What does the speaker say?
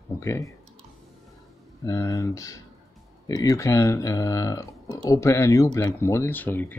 Okay, and you can open a new blank model, so you